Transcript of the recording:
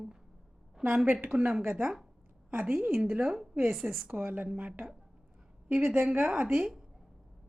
నానబెట్టుకున్నాం కదా, అది ఇందులో వేసేసుకోవాలన్నమాట. ఈ విధంగా అది.